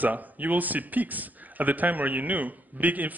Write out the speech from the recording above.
You will see peaks at the time where you knew big